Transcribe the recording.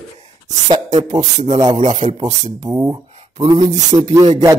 Sa k enposib nan lavi w la fè l posib pou ou. Pou nou vin di Sen Pyè, gade.